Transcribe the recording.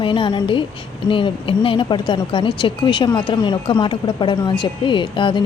అయినా అనండి, నేను ఎన్నైనా పడతాను, కానీ చెక్ విషయం మాత్రం నేను ఒక్క మాట కూడా పడను అని చెప్పి అది.